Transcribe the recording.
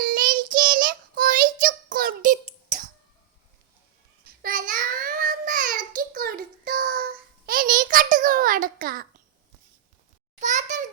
വെള്ളരിക്കയില് ഒഴിച്ചു കൊടുത്തു. നല്ലോണം ഇളക്കി കൊടുത്തു. ഇനി കടുക് വറുക്കാം. പാത്രം.